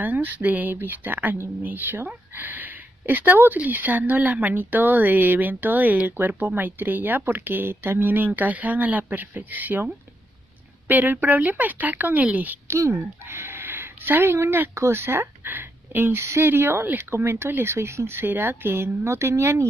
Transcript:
De Vista Animation. Estaba utilizando las manitos de evento del cuerpo Maitreya porque también encajan a la perfección. Pero el problema está con el skin. ¿Saben una cosa? En serio, les comento, les soy sincera, que no tenía ni